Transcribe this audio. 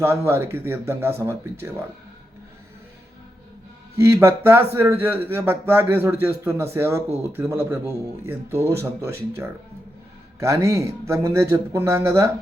స్వామివారికి తీర్థంగా సమర్పించేవాడు. ఈ భక్తాగ్రేసరుడు చేస్తున్న సేవకు తిరుమల ప్రభువు ఎంతో సంతోషించాడు. కానీ ఇంతకుముందే చెప్పుకున్నాం కదా,